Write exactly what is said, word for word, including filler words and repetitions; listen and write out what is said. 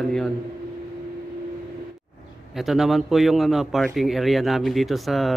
Yun. Ito naman po yung ano, parking area namin dito sa